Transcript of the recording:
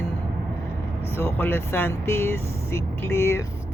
So, Colasantis, si Cliff.